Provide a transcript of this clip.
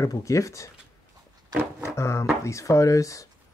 Incredible gift. These photos.